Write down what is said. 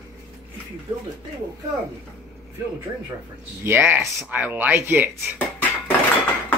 If you build it, they will come. Field of Dreams reference. Yes, I like it.